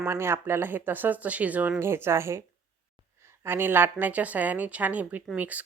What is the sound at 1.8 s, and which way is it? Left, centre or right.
Speech, right.